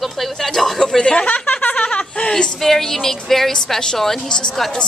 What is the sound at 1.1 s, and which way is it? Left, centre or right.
Speech, left.